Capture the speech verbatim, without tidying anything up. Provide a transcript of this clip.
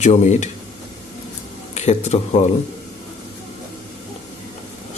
জমির ক্ষেত্রফল।